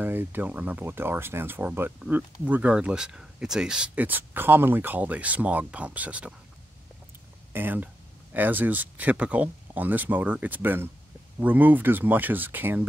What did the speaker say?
I don't remember what the R stands for, but regardless, it's commonly called a smog pump system. And as is typical on this motor, it's been removed as much as can.